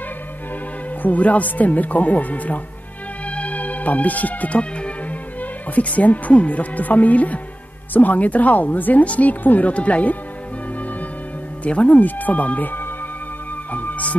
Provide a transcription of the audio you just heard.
Koret av stemmer kom ovenfra. Bambi kikket opp og fikk se en pungrottefamilie som hang etter halene sine slik pungrotter pleier. Det var noe nytt for Bambi. Han